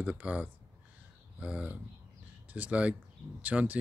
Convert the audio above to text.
The path. Just like chanting.